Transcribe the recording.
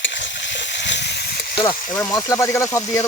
চলো এবার মশলাপাতিগুলো সব দিয়ে দেবো।